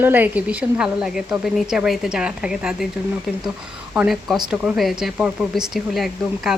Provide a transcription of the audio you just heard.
লাগে কি, ভীষণ ভালো লাগে। তবে নিচে বাড়িতে যারা থাকে তাদের জন্য কিন্তু অনেক কষ্টকর হয়ে যায়। পরপর বৃষ্টি হলে একদম।